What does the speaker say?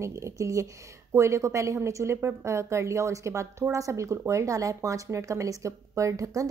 के लिए। कोयले को पहले हमने चूल्हे पर कर लिया और इसके बाद थोड़ा सा बिल्कुल ऑयल डाला है। 5 मिनट का मैंने इसके ऊपर ढक्कन।